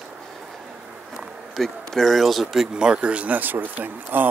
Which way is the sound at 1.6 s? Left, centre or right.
Centre.